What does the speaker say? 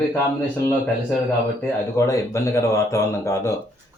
కాంబినేషన్లో కలిశాడు కాబట్టి అది కూడా ఇబ్బందికర వాతావరణం కాదు.